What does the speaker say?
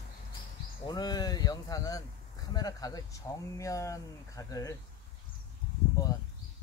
오늘 영상은 카메라 각을 정면 각을 한번.